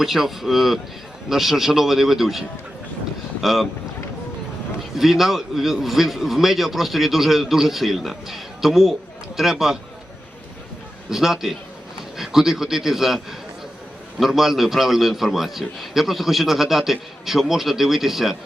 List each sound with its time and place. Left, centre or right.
0.0 s a man's voice: centre
3.4 s a man's voice: centre
4.9 s a man's voice: centre
11.1 s a man's voice: centre